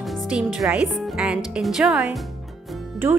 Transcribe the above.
steamed rice and enjoy. Do